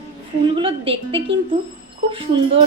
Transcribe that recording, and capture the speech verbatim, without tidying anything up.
ফুলগুলো দেখতে কিন্তু খুব সুন্দর।